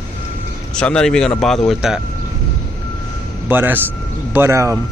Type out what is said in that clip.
So I'm not even gonna bother with that. But